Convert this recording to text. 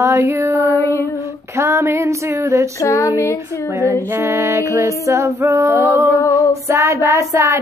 Are you coming to the tree where a necklace of rope side by side?